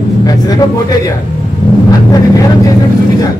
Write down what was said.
ఖచ్చితంగా కోర్టే చేయాలి. అంతటి నేరం చేసినట్టు చూపించాలి.